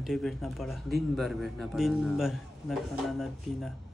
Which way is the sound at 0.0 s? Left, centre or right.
Centre.